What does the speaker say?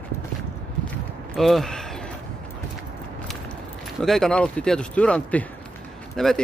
No keikan aloitti tietysti Tyrantti. Ne veti.